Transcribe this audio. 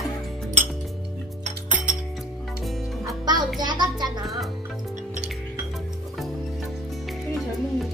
아빠 언제 해봤잖아. 잘 먹는다.